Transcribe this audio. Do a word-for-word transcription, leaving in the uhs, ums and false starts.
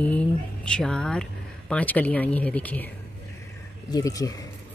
तीन चार पांच कलियां आई हैं, देखिए ये देखिए।